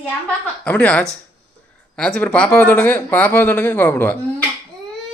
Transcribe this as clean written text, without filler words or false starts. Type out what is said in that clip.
அப்படியே ஆச்சு ஆச்சு. அப்புறம் பாப்பாவை தொடுங்க, பாப்பாவை தொடுங்க, கோவப்படுவா.